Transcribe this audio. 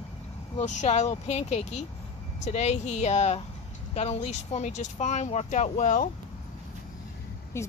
A little shy, a little pancakey. Today he got on a leash for me just fine, worked out well. He's